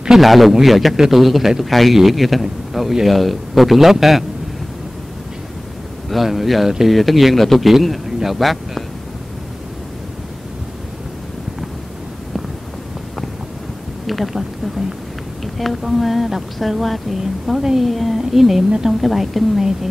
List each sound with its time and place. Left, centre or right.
0.2 s speech: centre
6.0 s speech: centre
14.0 s a sound: centre
15.4 s speech: centre